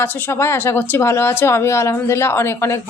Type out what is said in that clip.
আছো সবাই? আশা করছি ভালো আছো। আমিও আলহামদুলিল্লাহ অনেক অনেক।